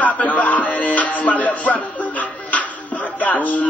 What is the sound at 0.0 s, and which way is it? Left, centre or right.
Music, left.